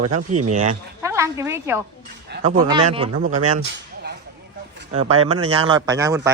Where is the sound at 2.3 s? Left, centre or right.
Right.